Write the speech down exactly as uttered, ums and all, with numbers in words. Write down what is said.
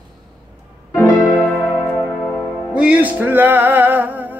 We used to lie.